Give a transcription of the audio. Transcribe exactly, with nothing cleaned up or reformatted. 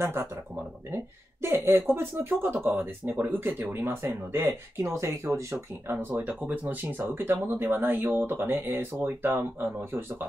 なんかあったら困るのでね。で、えー、個別の許可とかはですね、これ受けておりませんので、機能性表示食品、あの、そういった個別の審査を受けたものではないよとかね、えー、そういった、あの、表示とか。